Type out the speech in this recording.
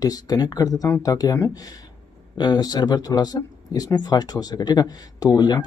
Disconnect कर देता हूँ ताकि हमें सर्वर थोड़ा सा इसमें फास्ट हो सके, ठीक है। तो यहाँ।